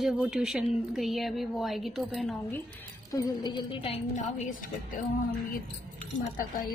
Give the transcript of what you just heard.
जब वो ट्यूशन गई है अभी, वो आएगी तो पहनाऊंगी। तो जल्दी जल्दी टाइम ना वेस्ट करते हो हम ये माता का।